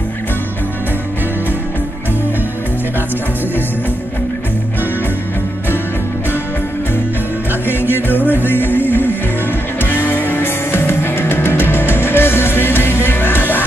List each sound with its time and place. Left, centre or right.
7.6 s music: left